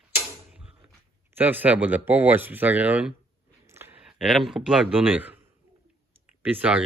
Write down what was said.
Це все буде по 80 гривень. Ремкомплект до них 50.